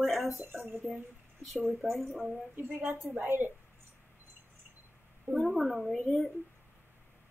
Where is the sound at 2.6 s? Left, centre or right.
Right.